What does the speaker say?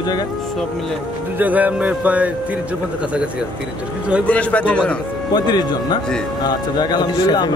জায়গায় সব মিলে দুই জায়গায় আপনার প্রায় 30 জন পর্যন্ত কাছাকাছি আছে, 30 জন, 30-35 জন, 35 জন না? আচ্ছা, যাক আলহামদুলিল্লাহ।